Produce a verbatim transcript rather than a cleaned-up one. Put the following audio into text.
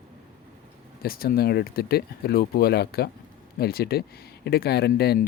Just ഒന്ന് ഇങ്ങോട്ട് എടുത്തിട്ട് ഒരു ലൂപ്പ് പോലെ ആക്കുക. വലിച്ചിട്ട് ഇത് കയറിന്റെ എൻഡ്.